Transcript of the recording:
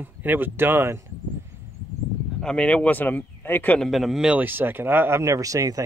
And it was done. I mean, it couldn't have been a millisecond. I've never seen anything.